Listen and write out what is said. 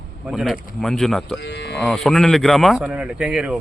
ಮಂಜುನಾಥ್, ಸೊಣ್ಣನಹಳ್ಳಿ ಗ್ರಾಮ, ಸೊನ್ನೆನಹಳ್ಳಿ, ಕೆಂಗೇರಿ.